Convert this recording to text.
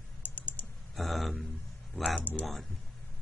Lab 1.